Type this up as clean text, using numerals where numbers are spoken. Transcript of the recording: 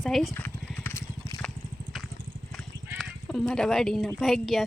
જાય. અમારા વાડીના ભાગ્યા.